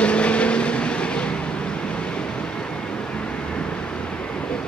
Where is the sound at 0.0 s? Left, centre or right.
Left.